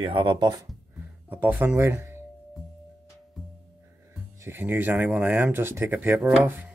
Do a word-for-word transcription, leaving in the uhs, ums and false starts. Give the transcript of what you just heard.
You have a buff, a buffing wheel. So you can use any one of them, just take a paper off.